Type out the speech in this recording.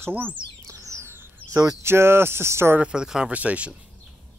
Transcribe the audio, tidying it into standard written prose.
Along. So it's just a starter for the conversation.